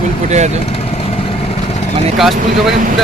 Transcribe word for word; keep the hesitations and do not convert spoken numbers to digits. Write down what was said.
ফুল ফুটে আছে, মানে কাশফুল যখনই ফুটে।